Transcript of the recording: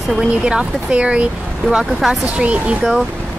So when you get off the ferry, you walk across the street, you go